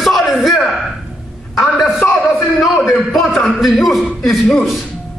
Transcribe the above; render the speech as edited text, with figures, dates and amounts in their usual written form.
Saul is there, and the Saul doesn't know the importance, the use is use.